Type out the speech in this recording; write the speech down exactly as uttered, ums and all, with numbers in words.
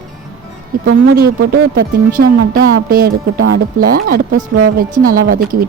இப்போ மூடியை போட்டு ஒரு பத்து நிமிஷம் மட்டும் அப்படியே இருக்கட்டும். அடுப்பில் அடுப்பை ஸ்லோவாக வச்சு நல்லா வதக்கி விட்டு.